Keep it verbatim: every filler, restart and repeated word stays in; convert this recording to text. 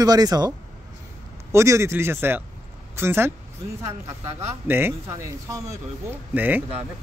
출발해서 어디 어디 들리셨어요? 군산? 군산 갔다가 네. 군산에 섬을 돌고 네. 그 다음에.